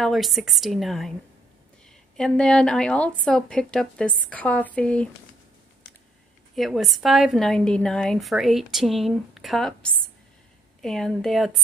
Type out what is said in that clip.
$1.69. And then I also picked up this coffee. It was $5.99 for 18 cups, and that's